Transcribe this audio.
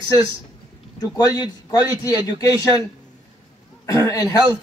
Access to quality education and health.